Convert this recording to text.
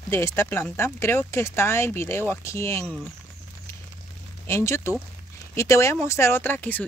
De esta planta. Creo que está el video aquí en YouTube. Y te voy a mostrar otra que